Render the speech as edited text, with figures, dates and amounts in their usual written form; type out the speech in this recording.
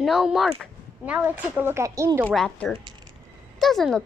No mark. Now let's take a look at Indoraptor. Doesn't look